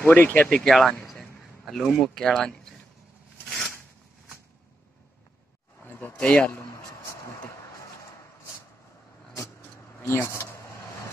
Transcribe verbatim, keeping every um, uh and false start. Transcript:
પૂરી ખેતી કેળાની છે. આ લૂમું કેળાની છે. આ તો તૈયાર લૂમું છે બધી. અહીંયા.